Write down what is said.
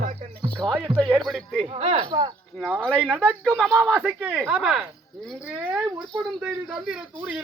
காயத்தை ஏற்படுத்தி நாளை நடக்கும் அமாவாசைக்கு இன்றே உட்படும் செய்து சந்திர சூரியன்.